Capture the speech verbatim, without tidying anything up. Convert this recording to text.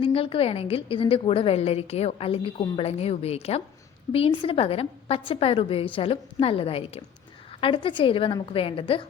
നിങ്ങൾക്ക് വേണമെങ്കിൽ ഇതിന്റെ കൂടെ വെള്ളരിക്കയോ അല്ലെങ്കിൽ കുമ്പളങ്ങയോ ഉപയോഗിക്കാം. ബീൻസിന് പകരം പച്ചപ്പയർ ഉപയോഗിച്ചാലും നല്ലതായിരിക്കും. അടുത്ത ചേരുവ നമുക്ക് വേണ്ടത്